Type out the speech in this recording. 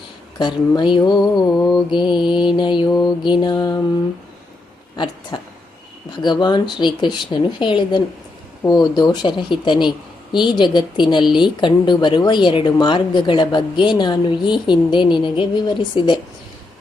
ಕರ್ಮಯೋಗೇನ ಯೋಗಿನಾಂ. ಅರ್ಥ: ಭಗವಾನ್ ಶ್ರೀಕೃಷ್ಣನು ಹೇಳಿದನು, ಓ ದೋಷರಹಿತನೇ, ಈ ಜಗತ್ತಿನಲ್ಲಿ ಕಂಡುಬರುವ ಎರಡು ಮಾರ್ಗಗಳ ಬಗ್ಗೆ ನಾನು ಈ ಹಿಂದೆ ನಿನಗೆ ವಿವರಿಸಿದೆ.